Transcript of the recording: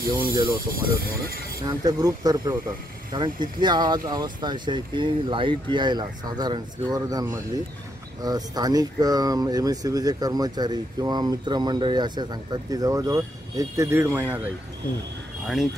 घेऊन गेलो होतो मदत म्हणून आणि आमच्या ग्रुपतर्फे होतं. कारण तिथली आज अवस्था अशी आहे की लाईट यायला साधारण श्रीवर्धनमधली स्थानिक MSCBचे कर्मचारी किंवा मित्रमंडळी असे सांगतात की जवळजवळ 1 ते 1.5 महिना जाईल आणि.